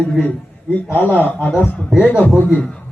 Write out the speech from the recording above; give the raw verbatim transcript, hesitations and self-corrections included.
ಇದ್ವಿ. ಈ ಕಾಲ ಆದಷ್ಟು ಬೇಗ ಹೋಗಿ.